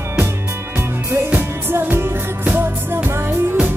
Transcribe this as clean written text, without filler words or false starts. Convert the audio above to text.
ואם צריך אקפוץ למים.